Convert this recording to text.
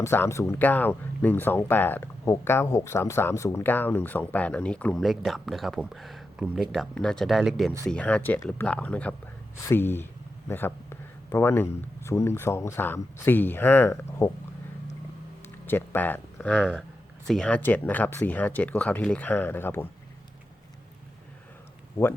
3 0 9 1 2 8 6 9 6 3 3 0 9 1 2 8 อันนี้กลุ่มเลขดับนะครับผมกลุ่มเลขดับน่าจะได้เลขเด่น 4 5 7 หรือเปล่านะครับ 4 นะครับ เพราะว่า 1 0 1 2 3 4 5 6 7 8 4 5 7 นะครับ 4 5 7 ก็เข้าที่เลข 5 นะครับผม วัน